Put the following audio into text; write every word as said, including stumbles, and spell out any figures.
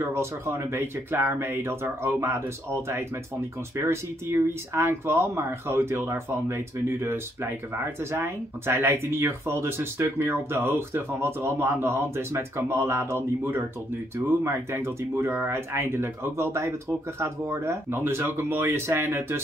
Was er gewoon een beetje klaar mee dat haar oma dus altijd met van die conspiracy theories aankwam. Maar een groot deel daarvan weten we nu dus blijken waar te zijn. Want zij lijkt in ieder geval dus een stuk meer op de hoogte van wat er allemaal aan de hand is met Kamala dan die moeder tot nu toe. Maar ik denk dat die moeder er uiteindelijk ook wel bij betrokken gaat worden. En dan dus ook een mooie scène tussen